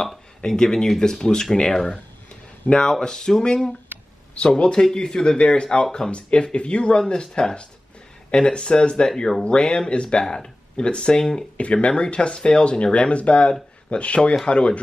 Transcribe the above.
Up and giving you this blue screen error. Now, assuming, so we'll take you through the various outcomes. If you run this test and it says that your RAM is bad, if it's saying if your memory test fails and your RAM is bad, let's show you how to address.